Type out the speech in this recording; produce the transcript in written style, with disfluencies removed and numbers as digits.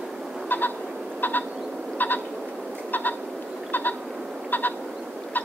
(no speech)